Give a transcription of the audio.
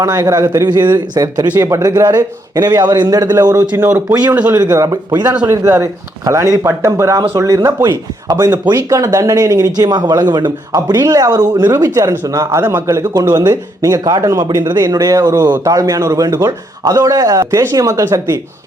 சபாநாயகராக தெரிவு செய்யப்பட்டிருக்கிறாரு. எனவே அவர் இந்த இடத்துல ஒரு சின்ன ஒரு பொய் ஒன்று சொல்லியிருக்கிறார். அப்படி பொய் தானே சொல்லியிருக்கிறாரு. கலாநிதி பட்டம் பெறாம சொல்லியிருந்தா பொய். அப்ப இந்த பொய்க்கான தண்டனையை நீங்க நிச்சயமாக வழங்க வேண்டும். அப்படி இல்லை அவர் நிரூபிச்சாருன்னு சொன்னா அதை மக்களுக்கு கொண்டு வந்து நீங்க காட்டணும் அப்படின்றது என்னுடைய ஒரு தாழ்மையான ஒரு வேண்டுகோள். அதோட தேசிய மக்கள் சக்தி